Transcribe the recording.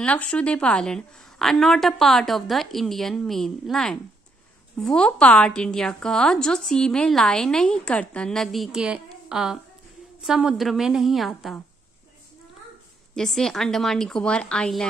Lakshadweep Island are not a part of the Indian mainland. वो part India का जो सी में लाई नहीं करता, नदी के समुद्र में नहीं आता, जैसे अंडमान निकोबार आइलैंड।